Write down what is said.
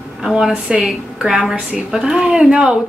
I want to say Gramercy, but I don't know.